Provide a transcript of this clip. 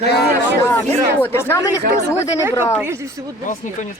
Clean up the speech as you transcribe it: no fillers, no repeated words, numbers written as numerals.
Ми проти. З нами ніхто згоди не брав. Прежде всего для Нас никто не.